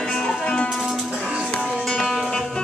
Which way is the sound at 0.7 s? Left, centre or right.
Centre.